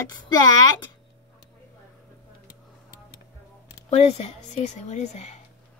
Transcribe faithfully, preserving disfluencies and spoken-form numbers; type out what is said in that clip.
What's that? What is that? Seriously, what is that?